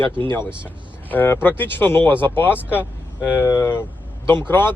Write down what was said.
Як мінялися. Практично нова запаска, домкрат.